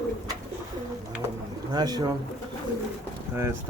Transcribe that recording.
Drobnych nasion. To jest.